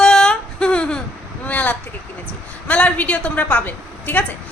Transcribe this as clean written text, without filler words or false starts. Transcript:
মেলার থেকে কিনেছি, মেলার ভিডিও তোমরা পাবে, ঠিক আছে?